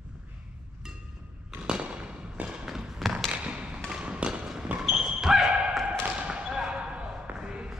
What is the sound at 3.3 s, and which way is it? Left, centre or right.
Thump, right.